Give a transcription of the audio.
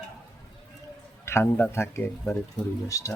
ঠান্ডা থাকে একবারে পরিবেশটা।